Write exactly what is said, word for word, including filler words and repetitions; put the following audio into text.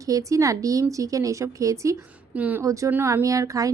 খেয়েছি না, ডিম চিকেন এইসব খেয়েছি, ওর জন্য আমি আর খাই।